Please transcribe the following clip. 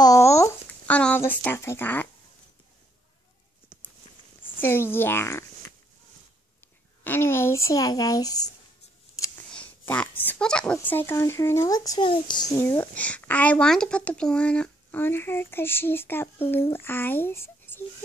Haul on all the stuff I got. So yeah. Anyway, so yeah, guys. That's what it looks like on her, and it looks really cute. I wanted to put the blue on her because she's got blue eyes.